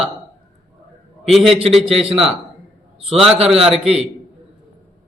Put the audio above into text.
PhD చేసిన సుధాకర్ గారికి.